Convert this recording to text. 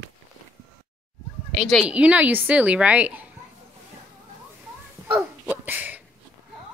AJ, you know you silly, right? Oh.